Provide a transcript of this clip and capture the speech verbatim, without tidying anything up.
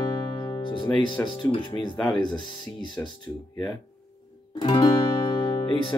So it's an A sus two, which means that is a C sus two, yeah? A sus.